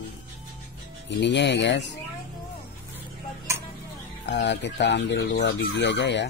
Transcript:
Ininya ya guys. Kita ambil 2 biji aja ya.